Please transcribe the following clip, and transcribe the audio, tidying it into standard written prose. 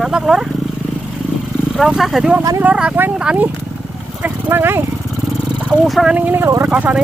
Mantap, Lur. Ora usah dadi wong tani, Lur, aku yang tani. Tenang ae. Tak usah ngene iki lho rekosane.